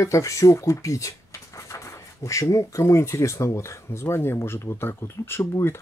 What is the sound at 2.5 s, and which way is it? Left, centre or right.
Speech, left.